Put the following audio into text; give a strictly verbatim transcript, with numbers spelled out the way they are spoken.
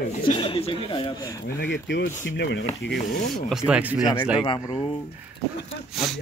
होइन कि त्यो तिमीले भनेको ठिकै हो। कस्तो experience like? राम्रो।